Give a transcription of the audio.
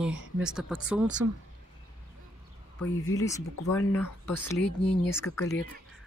Место под солнцем появились буквально последние несколько лет.